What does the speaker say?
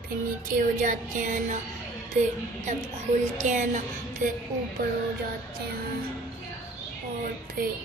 फिर नीचे हो जाते हैं ना, फिर तब खुलते हैं ना, फिर ऊपर हो जाते हैं और फिर।